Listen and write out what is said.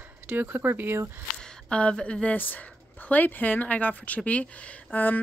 Do a quick review of this playpen I got for Chippy.